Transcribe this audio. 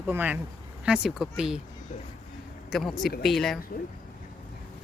ประมาณ50กว่าปี เกือบ60ปีแล้ว